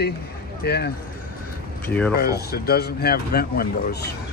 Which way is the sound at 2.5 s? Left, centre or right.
Left.